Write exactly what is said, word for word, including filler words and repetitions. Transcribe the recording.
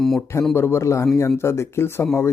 मोठ्यांबरोबर लहानग्यांचा देखील समावेश.